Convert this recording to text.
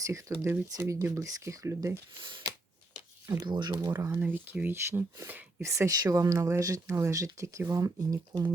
Всіх, хто дивиться відео, близьких людей. Одвожу ворога на віки вічні. І все, що вам належить, належить тільки вам і нікому.